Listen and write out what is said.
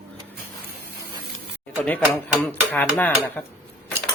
ตอนนี้กำลังทำคานหน้านะครับ